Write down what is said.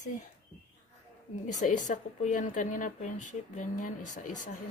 Isa-isa ko po yan kanina, friendship. Ganyan, isa-isahin.